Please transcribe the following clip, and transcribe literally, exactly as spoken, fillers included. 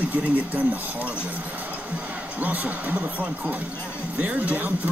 Getting it done the hard way there. Russell into the front court. They're down three.